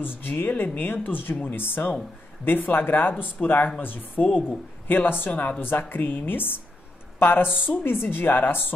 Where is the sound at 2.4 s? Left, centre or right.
Left.